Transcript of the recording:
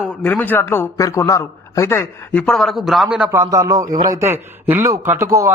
నిర్మించినట్లు పేర్కొన్నారు. అయితే ఇప్పటి వరకు గ్రామీణ ప్రాంతాల్లో ఎవరైతే ఇల్లు కట్టుకోవాలి.